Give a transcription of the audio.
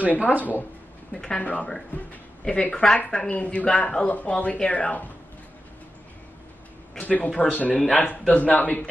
Impossible. It can, Robert. If it cracks, that means you got all the air out. Mystical person, and that does not make